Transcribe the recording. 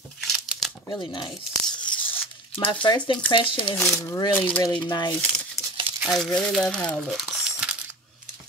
Really nice. My first impression is it's really, really nice. I really love how it looks.